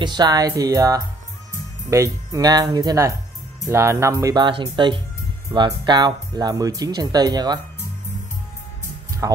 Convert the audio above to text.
Cái size thì bề ngang như thế này là 53 cm và cao là 19 cm nha các bác.